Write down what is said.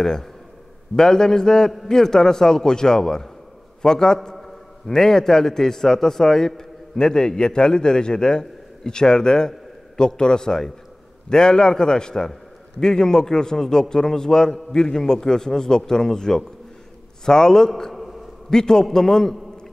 Beldemizde bir tane sağlık ocağı var. Fakat ne yeterli tesisata sahip ne de yeterli derecede içeride doktora sahip. Değerli arkadaşlar, bir gün bakıyorsunuz doktorumuz var, bir gün bakıyorsunuz doktorumuz yok. Sağlık bir toplumun